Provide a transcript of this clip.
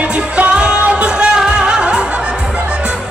Die bal bestaan.